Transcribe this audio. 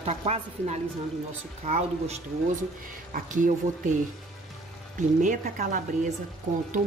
Tá quase finalizando o nosso caldo gostoso. Aqui eu vou ter pimenta calabresa com